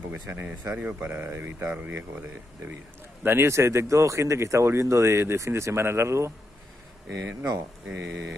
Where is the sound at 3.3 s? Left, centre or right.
Right.